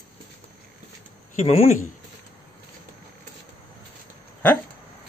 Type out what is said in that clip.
C MEMU নেকি? হে?